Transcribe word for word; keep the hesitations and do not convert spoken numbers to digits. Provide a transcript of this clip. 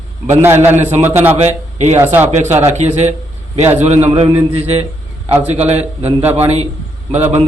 બંધના એલાનને સમર્થન આપે એ આશા અપેક્ષા રાખીએ છીએ. બે હાથ જોડે નમ્ર વિનંતી છે. આવતીકાલે ધંધા પાણી બધા બંધ.